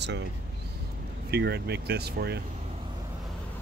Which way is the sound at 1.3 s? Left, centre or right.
Right.